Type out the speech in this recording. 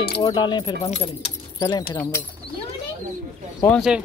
और डालें फिर बंद करें, चलें फिर हम लोग। कौन से?